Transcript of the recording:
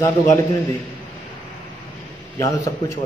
कोई गल्ल च नहीं होंदी, जां ते सब कुछ।